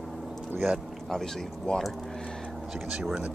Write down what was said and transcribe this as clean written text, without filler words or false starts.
We got, obviously, water. As you can see, we're in the